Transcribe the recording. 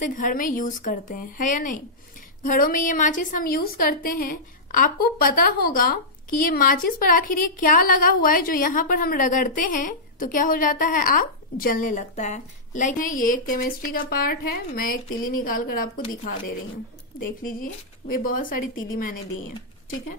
घर में यूज करते हैं, है या नहीं? घरों में ये माचिस हम यूज करते हैं। आपको पता होगा कि ये माचिस पर आखिर ये क्या लगा हुआ है जो यहाँ पर हम रगड़ते हैं तो क्या हो जाता है, आग जलने लगता है। लाइक है, ये केमिस्ट्री का पार्ट है। मैं एक तिली निकाल कर आपको दिखा दे रही हूँ, देख लीजिए, वे बहुत सारी तिली मैंने ली है, ठीक है।